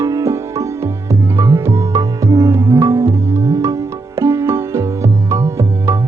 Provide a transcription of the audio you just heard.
(no speech)